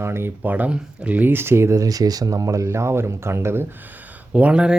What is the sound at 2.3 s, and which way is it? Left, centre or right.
Speech, right.